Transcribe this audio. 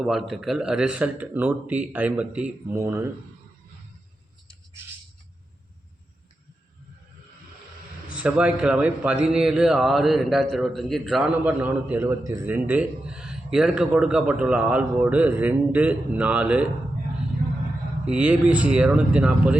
வாழ்த்துக்கள். ரிசல்ட் 153. செவ்வாய்க்கிழமை 17/6/2025 draw number 472. இதற்கு கொடுக்கப்பட்டுள்ள all board 2 4, ABC 240.